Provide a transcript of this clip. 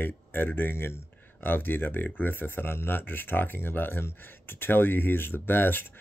Editing and of D.W. Griffith, and I'm not just talking about him to tell you he's the best.